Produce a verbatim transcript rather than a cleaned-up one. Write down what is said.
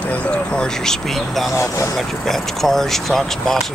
There that the cars are speeding down off that electric, that's cars, trucks, buses.